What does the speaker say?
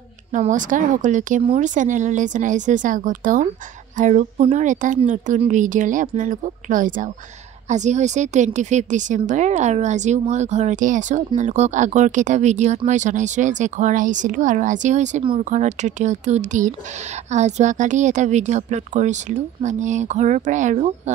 নমস্কাৰ সকলোকে, মোৰ চেনেললৈ জনাইছোঁ স্বাগতম আৰু পুনৰ এটা নতুন ভিডিঅ'লৈ আপোনালোকক লৈ যাওঁ। আজি হৈছে 25 ডিচেম্বৰ আৰু আজিও মই ঘৰতে আছোঁ। আপোনালোকক আগৰকেইটা ভিডিঅ'ত মই জনাইছোঁৱে যে ঘৰ আহিছিলোঁ আৰু আজি হৈছে মোৰ ঘৰত তৃতীয়টো দিন। যোৱাকালি এটা ভিডিঅ' আপলোড কৰিছিলোঁ, মানে ঘৰৰ পৰাই আৰু।